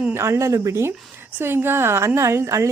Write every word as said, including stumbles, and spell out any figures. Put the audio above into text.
ಅಳ್ಳಲು ಬಿಡಿ. ಸೊ ಈಗ ಅನ್ನ ಅಳ್ ಅಳ್ಳಿ.